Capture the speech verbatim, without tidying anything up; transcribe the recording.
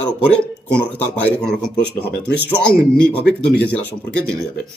উপরে কোনো, তার বাইরে কোনো রকম প্রশ্ন হবে না। তুমি স্ট্রং ভাবে কিন্তু নিজের জেলা সম্পর্কে জেনে যাবে।